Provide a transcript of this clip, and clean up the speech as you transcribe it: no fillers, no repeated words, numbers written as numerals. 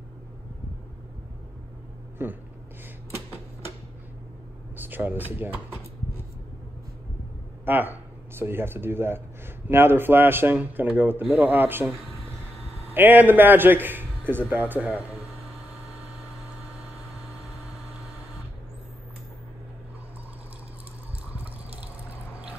Let's try this again. So you have to do that. Now they're flashing. Going to go with the middle option. And the magic is about to happen.